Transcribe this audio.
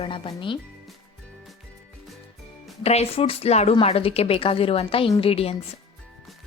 ಬನ್ನಿ. Dry fruits laddu ಮಾಡೋದಕ್ಕೆ ಬೇಕಾಗಿರುವಂಥ ಇಂಗ್ರೀಡಿಯೆಂಟ್ಸ್.